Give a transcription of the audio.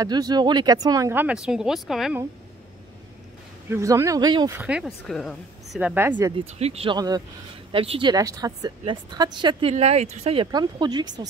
À 2 € les 420 grammes, elles sont grosses quand même. Hein. Je vais vous emmener au rayon frais parce que c'est la base, il y a des trucs genre... D'habitude, il y a la stracciatella et tout ça. Il y a plein de produits qui sont